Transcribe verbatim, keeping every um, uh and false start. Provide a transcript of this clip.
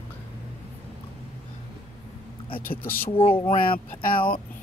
I took the swirl ramp out.